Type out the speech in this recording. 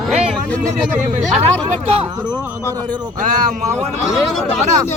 ఇప్పుడు అందరూ అడిగారు.